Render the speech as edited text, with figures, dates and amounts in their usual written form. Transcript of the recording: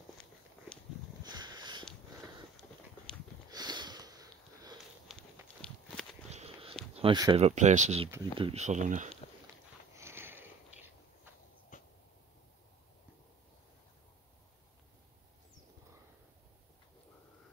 My favourite place is pretty beautiful, isn't it?